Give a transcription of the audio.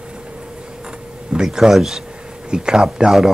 Because he copped out.